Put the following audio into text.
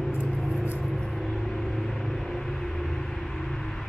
(no speech)